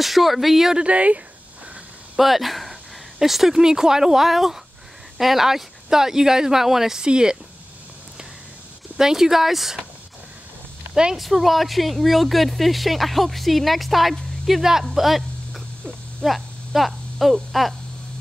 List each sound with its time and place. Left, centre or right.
0.0 s speech: centre
0.7 s speech: right
2.1 s speech: centre
8.9 s speech: centre
11.1 s speech: centre
15.0 s a sound: centre
16.3 s speech: centre